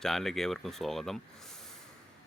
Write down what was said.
ചാനലിലേക്ക് ഏവർക്കും സ്വാഗതം.